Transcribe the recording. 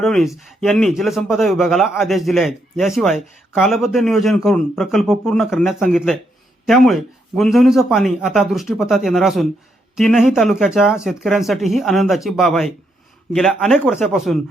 फडणवीस यांनी जलसंपदा विभागाला आदेश दिले आहेत. याशिवाय कालबद्ध नियोजन करून प्रकल्प पूर्ण करण्यास सांगितलंय. त्यामुळे गुंजवणीचं पाणी आता दृष्टीपथात येणार असून तीनही तालुक्याच्या शेतकऱ्यांसाठी ही आनंदाची बाब आहे. गेल्या अनेक वर्षापासून.